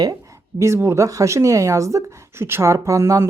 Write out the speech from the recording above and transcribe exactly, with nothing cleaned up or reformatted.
Biz burada h'ı niye yazdık? Şu çarpandan.